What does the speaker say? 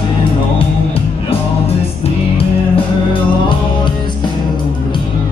Home, and all this leaving her alone is still.